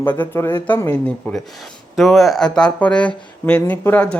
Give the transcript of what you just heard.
বাজার চলে যেতাম মেদিনীপুরে। তো তারপরে মেদিনীপুর আর।